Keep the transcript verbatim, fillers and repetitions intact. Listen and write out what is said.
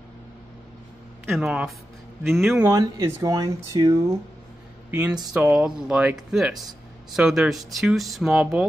And off. The new one is going to be installed like this. So there's two small bolts.